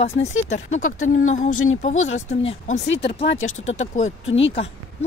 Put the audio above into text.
Классный свитер. Ну, как-то немного уже не по возрасту мне. Он свитер, платье, что-то такое, туника. Ну,